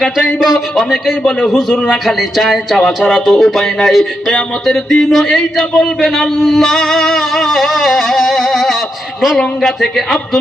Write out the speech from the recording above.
চাইব। অনেকেই বলে হুজুররা খালি চায়, চাওয়া ছাড়া তো উপায় নাই। কিয়ামতের দিনও এইটা বলবেন, আল্লাহ নলঙ্গা থেকে আব্দুল।